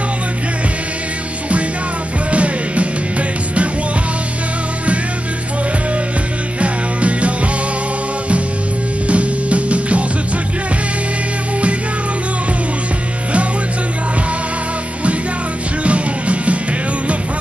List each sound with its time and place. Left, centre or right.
2.3 s music: right
6.6 s music: right
9.0 s music: right
15.8 s music: right